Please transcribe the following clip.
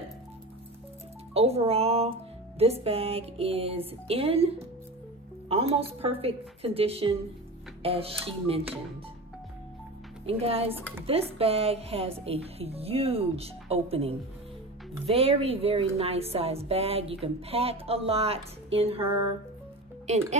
Overall, this bag is in almost perfect condition, as she mentioned. And guys, this bag has a huge opening. Very, very nice size bag. You can pack a lot in her. And